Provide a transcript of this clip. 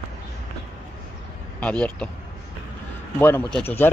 Abierto. Bueno, muchachos, ya.